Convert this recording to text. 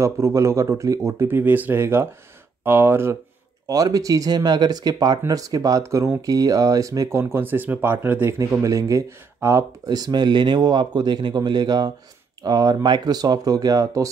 Approval होगा totally OTP base रहेगा। और भी चीज़ें मैं अगर इसके पार्टनर्स की बात करूं कि इसमें कौन कौन से इसमें पार्टनर देखने को मिलेंगे, आप इसमें लेनोवो आपको देखने को मिलेगा और माइक्रोसॉफ्ट हो गया, तो।